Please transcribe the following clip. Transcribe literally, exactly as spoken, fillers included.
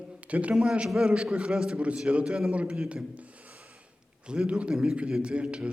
Ти тримаєш верушку і хрестик в руці, я до тебе не можу підійти. Злий дух не міг підійти через.